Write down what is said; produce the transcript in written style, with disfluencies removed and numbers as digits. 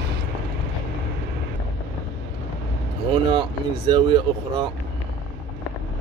هنا من زاوية أخرى.